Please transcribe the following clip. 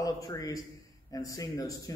Olive trees and seeing those